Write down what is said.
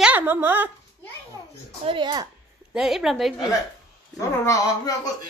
Yeah, mama. Hurry up. Đây, ít làm baby.